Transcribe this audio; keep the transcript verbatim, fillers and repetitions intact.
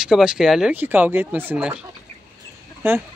Başka başka yerlere ki kavga etmesinler. Heh.